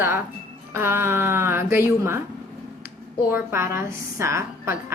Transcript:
Gayuma or para sa pag